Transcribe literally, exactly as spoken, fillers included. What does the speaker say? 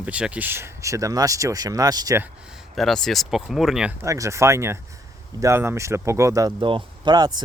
Być jakieś siedemnaście, osiemnaście. Teraz jest pochmurnie, także fajnie. Idealna, myślę, pogoda do pracy.